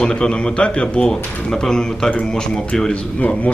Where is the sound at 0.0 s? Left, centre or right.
Centre.